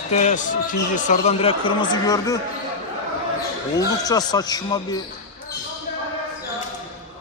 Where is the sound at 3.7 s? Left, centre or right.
Centre.